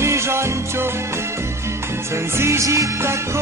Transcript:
Mi rancho, sencillita.